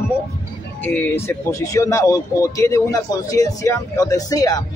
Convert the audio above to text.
Se posiciona o tiene una conciencia o desea.